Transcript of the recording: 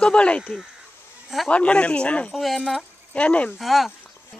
को बोल रही थी? कौन बोल रही थी? वो एमा। एनएम। हाँ।